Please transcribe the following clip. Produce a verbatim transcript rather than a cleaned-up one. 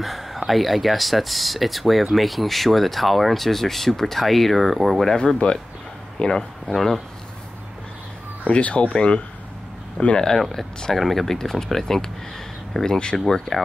I, I guess that's its way of making sure the tolerances are super tight or, or whatever, but, you know, I don't know. I'm just hoping, I mean, I, I don't, it's not gonna make a big difference, but I think everything should work out.